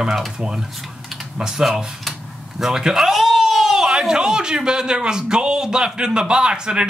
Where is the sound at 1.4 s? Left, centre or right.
Centre.